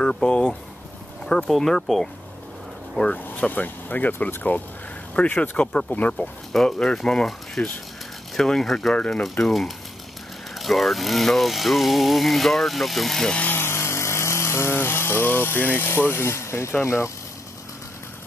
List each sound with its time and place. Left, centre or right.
0.0 s speech: centre
3.3 s speech: left
6.5 s speech: centre
8.9 s speech: centre
9.4 s speech: centre
13.4 s speech: left